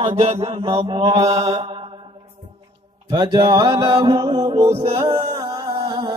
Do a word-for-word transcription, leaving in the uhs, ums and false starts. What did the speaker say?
المرعى فجعله غثاء.